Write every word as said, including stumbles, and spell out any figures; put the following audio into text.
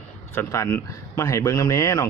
สั้นๆมาให้เบิ่งนำแหน่น้อง